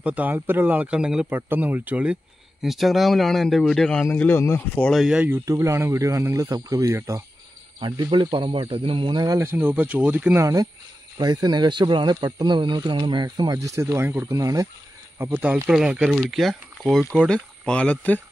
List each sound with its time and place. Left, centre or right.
0.0 s speech: centre
1.3 s speech: right
2.6 s speech: centre
4.1 s speech: left
4.9 s speech: centre
5.4 s speech: right
7.8 s speech: right
9.4 s speech: right
10.4 s speech: right
11.1 s speech: right
13.6 s speech: right
14.3 s speech: right
15.1 s speech: right; by 17.0 s centre
17.3 s speech: centre